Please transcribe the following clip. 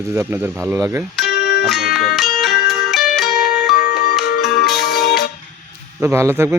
যদি আপনাদের ভালো লাগে আপনারা দেখবেন। তো ভালো থাকবেন।